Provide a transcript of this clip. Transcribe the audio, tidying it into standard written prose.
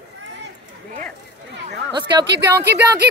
Yes. Good job. Let's go. Keep going, keep going, keep.